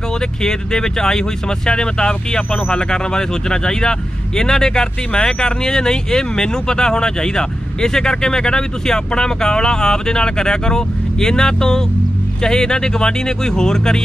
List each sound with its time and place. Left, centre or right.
0.4 s speech: centre